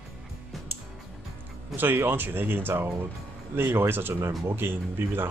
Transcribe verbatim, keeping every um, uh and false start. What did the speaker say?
咁所以安全起見就呢個位就盡量唔好見 B B 彈。